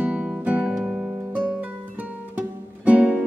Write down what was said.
(no speech)